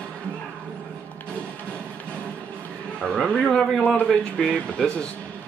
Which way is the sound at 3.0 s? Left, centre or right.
Centre.